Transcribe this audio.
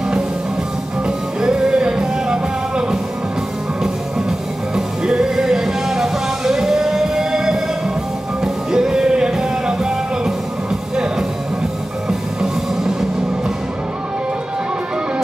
Yeah, I got a problem. Yeah, I got a problem. Yeah, I got a problem. Yeah.